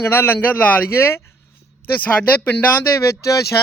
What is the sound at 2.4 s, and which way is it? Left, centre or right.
Speech, left.